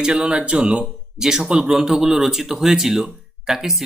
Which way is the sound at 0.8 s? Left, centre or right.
Centre.